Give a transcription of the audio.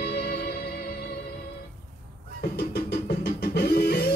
(no speech)